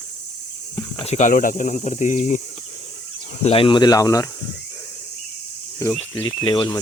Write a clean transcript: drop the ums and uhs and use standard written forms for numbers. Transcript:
अशी कालवं टाकल्यानंतर ती लाईनमध्ये लावणार व्यवस्थित लेवलमध्ये.